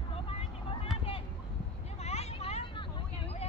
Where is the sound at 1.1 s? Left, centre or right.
Left.